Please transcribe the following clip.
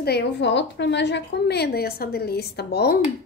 Daí eu volto pra nós já comer daí essa delícia, tá bom?